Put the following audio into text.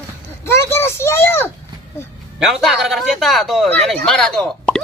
Gara-gara sia yo. Yang ta gara-gara sia ta tuh, nyala marah tuh.